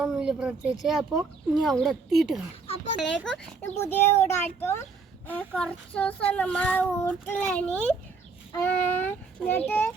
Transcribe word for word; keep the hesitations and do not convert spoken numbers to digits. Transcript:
ഒന്നുമില്ല പ്രത്യേകിച്ച്. അപ്പോൾ ഇനി അവിടെ എത്തിയിട്ട് കാണാം. അപ്പോൾ പുതിയ വീടായിട്ടും കുറച്ച് ദിവസം നമ്മളെ വീട്ടിലേനി. എന്നിട്ട്.